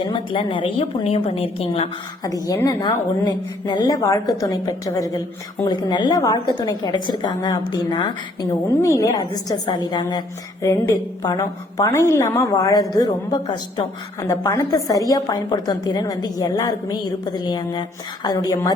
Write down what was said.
ஜென்மத்துல நிறைய புண்ணியம் பண்ணியிருக்கீங்களா? அது என்னன்னா, ஒண்ணு, நல்ல வாழ்க்கை துணை பெற்றவர்கள். உங்களுக்கு நல்ல வாழ்க்கை துணை கிடைச்சிருக்காங்க அப்படின்னா நீங்க உண்மையிலே அதிர்ஷ்டசாலி தாங்க. ரெண்டு, பணம். பணம் இல்லாம வாழறது ரொம்ப கஷ்டம். அந்த பணத்தை சரியா பயன்படுத்தும் திறன் வந்து எல்லாருக்குமே இருப்பது இல்லையாங்க. அதனுடைய